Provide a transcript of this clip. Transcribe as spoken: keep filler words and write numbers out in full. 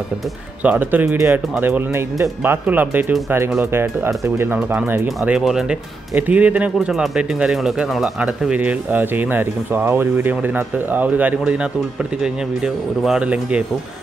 മറക്കരുത്. സോ അടുത്തൊരു വീഡിയോ ആയിട്ടും അതേപോലെ തന്നെ ഇതിന്റെ ബാക്കിയുള്ള അപ്ഡേറ്റും കാര്യങ്ങളൊക്കെ ആയിട്ട് അടുത്ത വീഡിയോയിൽ നമ്മൾ കാണുന്നതായിരിക്കും. അതേപോലെ തന്നെ എഥീരിയത്തിനെ കുറിച്ചുള്ള അപ്ഡേറ്റും കാര്യങ്ങളൊക്കെ നമ്മൾ അടുത്ത വീഡിയോയിൽ ചെയ്യുന്നതായിരിക്കും. സോ ആ ഒരു വീഡിയോ കൂടി ഇതിനകത്ത് ആ ഒരു കാര്യം കൂടി ഇതിനകത്ത് ഉൾപ്പെടുത്തി കഴിഞ്ഞാൽ വീഡിയോ ഒരുപാട് ലെങ്തി ആയി പോകും.